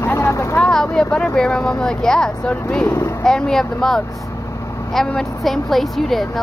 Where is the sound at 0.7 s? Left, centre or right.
Centre.